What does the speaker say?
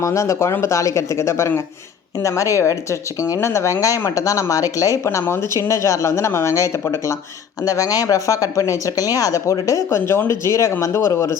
வந்து அந்த குழம்பு தாளிக்கிறதுக்கு இதை பாருங்கள், இந்த மாதிரி எடுத்து வச்சுக்கோங்க. இன்னும் இந்த வெங்காயம் மட்டும் தான் நம்ம அரைக்கல. இப்போ நம்ம வந்து சின்ன ஜாரில் வந்து நம்ம வெங்காயத்தை போட்டுக்கலாம். அந்த வெங்காயம் ரஃப்பாக கட் பண்ணி வச்சுருக்கேன் இல்லையா, அதை போட்டுட்டு கொஞ்சோண்டு ஜீரகம் வந்து ஒரு ஒரு